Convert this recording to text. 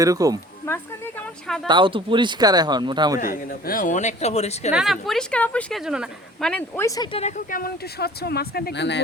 এরকম। মাঝখান দিয়ে কেমন সাদা। তাও তো পরিষ্কার এখন মোটামুটি। হ্যাঁ, অনেকটা পরিষ্কার। না না, পরিষ্কার অপরিষ্কার জন্য না, মানে ওই সাইডটা দেখো কেমন একটু স্বচ্ছ, মাঝখান দিয়ে। না।